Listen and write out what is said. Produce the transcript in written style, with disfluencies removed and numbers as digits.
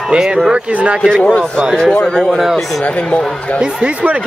And Berkey's not getting qualified. There's everyone else. I think Moulton's got He's going to.